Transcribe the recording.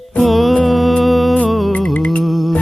ഓ.